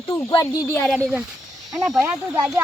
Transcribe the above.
તું ઉગવા જ દીધી યાર બે જણ. અને ભયા, તું જાજે.